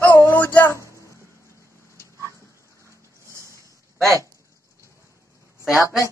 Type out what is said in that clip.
Lu Jang. Be. Sehat, Be?